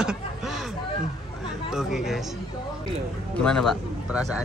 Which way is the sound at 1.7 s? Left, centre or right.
Centre.